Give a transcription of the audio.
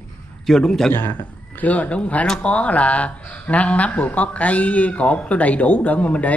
Chưa đúng chuẩn. Dạ. Chưa đúng, phải nó có là ngăn nắp rồi có cây cột nó đầy đủ để mà mình để.